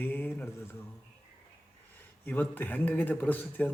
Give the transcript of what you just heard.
ನಡೆದದು. ಇವತ್ತು ಹೆಂಗಾಗಿದೆ ಪರಿಸ್ಥಿತಿ.